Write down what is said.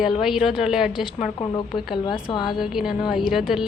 ಅಲ್ವಾ, ಇರೋದ್ರಲ್ಲೇ ಅಡ್ಜಸ್ಟ್ ಮಾಡ್ಕೊಂಡು ಹೋಗ್ಬೇಕಲ್ವ. ಸೊ ಹಾಗಾಗಿ ನಾನು ಇರೋದ್ರಲ್ಲೇ.